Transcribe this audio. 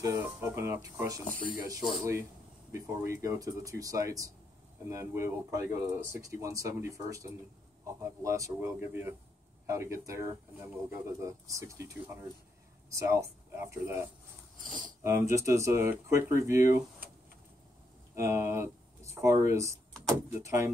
To open it up to questions for you guys shortly before we go to the two sites, and then we will probably go to 6170 first, and I'll have Les or Will give you how to get there, and then we'll go to the 6200 South after that. Just as a quick review, as far as the time.